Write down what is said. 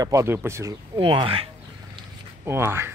Я падаю, посижу. Ой. Ой.